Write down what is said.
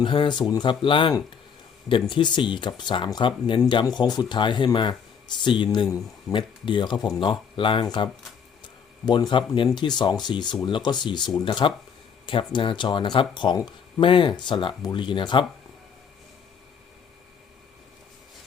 50 ครับล่าง เด่นที่ 4 กับ 3 ครับ เน้นย้ำโค้งสุดท้ายให้มา 41 เม็ดเดียวครับผมเนาะล่างครับ บนครับเน้นที่ 240 แล้วก็ 40 นะครับ แคปหน้าจอนะครับของแม่สระบุรีนะครับ